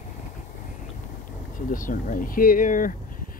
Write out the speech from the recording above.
So this one right here.